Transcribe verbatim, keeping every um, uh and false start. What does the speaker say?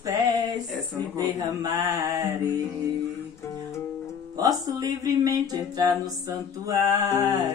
Essa eu Pés se nunca ouvi. Derramarem. Posso livremente entrar no santuário.